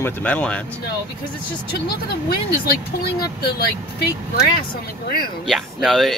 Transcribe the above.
With the Meadowlands. No, because it's just too, look at the wind is like pulling up the like fake grass on the ground. Yeah, no,